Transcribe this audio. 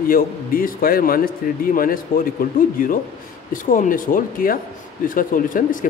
ये d square minus 3d minus 4 equal to 0। इसको हमने सोल्व किया तो इसका सॉल्यूशन इसके।